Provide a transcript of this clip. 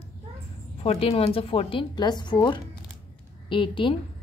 14 ones 14 plus 4 18.